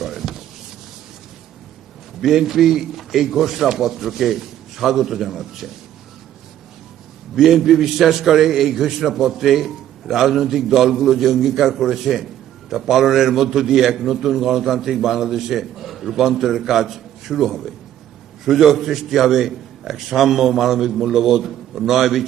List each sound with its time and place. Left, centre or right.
0.0 s a sound: centre
2.2 s a man's voice: centre
7.3 s a man's voice: centre